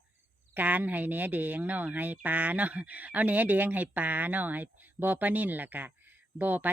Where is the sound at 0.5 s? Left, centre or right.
Right.